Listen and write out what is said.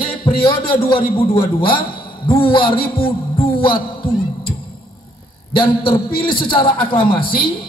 Periode 2022-2027 dan terpilih secara aklamasi.